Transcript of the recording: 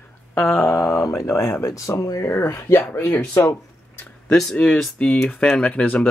I know I have it somewhere. Yeah, right here. So this is the fan mechanism that